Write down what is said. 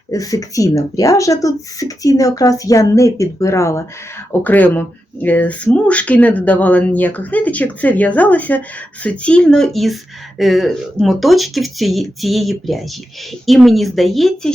Секційна пряжа, тут секційний окрас, я не підбирала окремо смужки, не додавала ніяких ниточок, це в'язалося суцільно із моточків цієї пряжі. І мені здається,